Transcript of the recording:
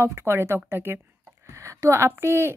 Soft করে ত্বকটাকে। তো আপনি